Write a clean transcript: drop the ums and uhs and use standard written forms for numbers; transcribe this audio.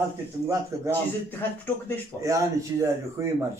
Halti cum ghat ke gram. Chiz khat putok deshtwa? Yani chiz khuy mar.